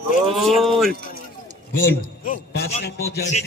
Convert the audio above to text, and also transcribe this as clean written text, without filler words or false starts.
গোল। গোল। 5 নম্বর jersey.